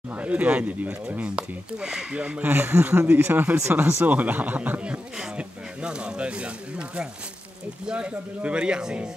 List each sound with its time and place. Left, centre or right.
0.1 s speech: right
2.5 s speech: right; by 9.1 s centre